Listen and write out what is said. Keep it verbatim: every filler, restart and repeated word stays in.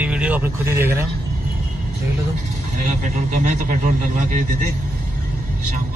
Video अपने खुद ही देख रहे हैं, देख लो तुम। अगर पेट्रोल कम है तो पेट्रोल डलवा के दे दे शाम को।